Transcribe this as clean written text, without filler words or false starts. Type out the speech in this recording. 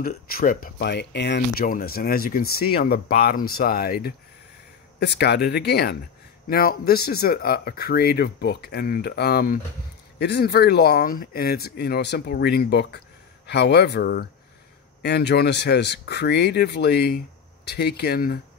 Trip by Ann Jonas. And as you can see on the bottom side, it's got it again. Now, this is a creative book, and it isn't very long, and it's, you know, a simple reading book. However, Ann Jonas has creatively taken